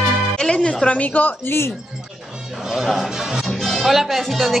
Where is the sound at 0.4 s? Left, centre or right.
Centre; by 1.5 s left.